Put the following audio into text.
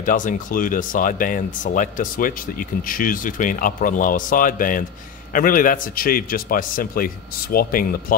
Does include a sideband selector switch that you can choose between upper and lower sideband, and really that's achieved just by simply swapping the plus